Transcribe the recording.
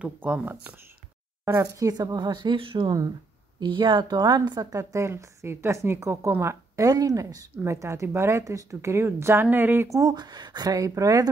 Του κόμματος. Άρα ποιοι θα αποφασίσουν για το αν θα κατέλθει το Εθνικό Κόμμα Έλληνες μετά την παραίτηση του κυρίου Τζανερίκου, χρέη Προέδρου.